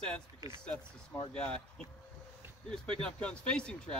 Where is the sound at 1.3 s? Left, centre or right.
Centre.